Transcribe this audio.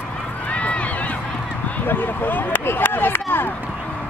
You want me to hold it? Wait, this one?